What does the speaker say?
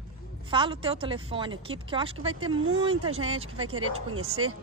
Fala o teu telefone aqui, porque eu acho que vai ter muita gente que vai querer te conhecer.